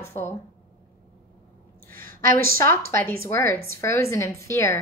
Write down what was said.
I was shocked by these words, frozen in fear.